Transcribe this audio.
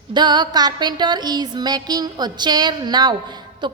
The carpenter is making a chair now. તો.